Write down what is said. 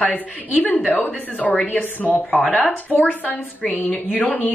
Because even though this is already a small product, for sunscreen, you don't need